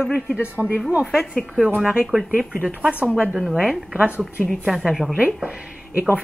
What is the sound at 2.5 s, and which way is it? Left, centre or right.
Speech, right.